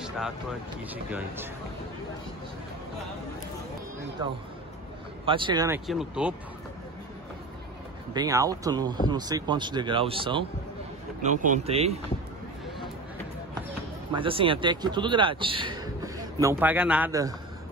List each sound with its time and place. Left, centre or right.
0.0 s speech: centre
5.2 s a man's voice: centre
8.1 s a man's voice: centre
14.1 s a man's voice: centre